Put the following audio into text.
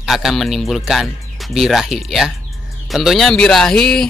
akan menimbulkan birahi ya. Tentunya birahi